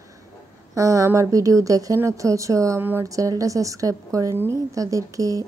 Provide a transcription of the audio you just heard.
আমার ভিডিও দেখেন অথচ আমার চ্যানেলটা সাবস্ক্রাইব করেননি, তাদেরকে।